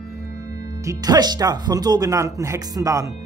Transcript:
Die Töchter von sogenannten Hexen waren.